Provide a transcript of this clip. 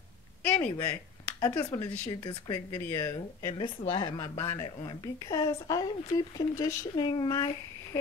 Anyway, I just wanted to shoot this quick video, and this is why I have my bonnet on, because I am deep conditioning my